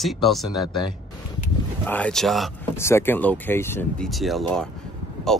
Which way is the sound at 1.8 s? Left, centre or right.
Centre.